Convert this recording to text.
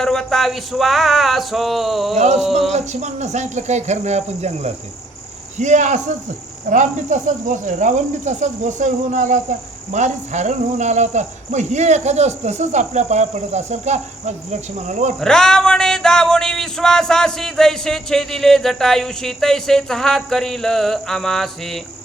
सर्वता विश्वास. त्यावेळेस मग लक्ष्मणानं सांगितलं, काही खरं नाही, आपण जंगलात आहे. हे असंच राम बी तसाच गोसाई, रावण बी तसाच गोसाई होऊन आला होता, मारीच हरण होऊन आला होता. मग हे एखाद्या वेळेस तसंच आपल्या पाया पडत असेल का, मग लक्ष्मणाला वाटलं. रावणे दावणी विश्वासाशी जैसे छेदिले जटायुषी, तैसेच हा करील आमासे.